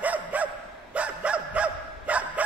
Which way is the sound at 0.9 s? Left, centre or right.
Right.